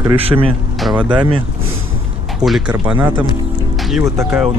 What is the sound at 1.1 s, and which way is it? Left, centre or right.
Speech, centre.